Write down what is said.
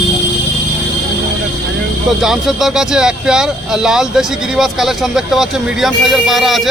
তো জামশেদদার কাছে এক পেয়ার লাল দেশি গিরিবাজ কালেকশন দেখতে পাচ্ছ, মিডিয়াম সাইজের পায়রা আছে।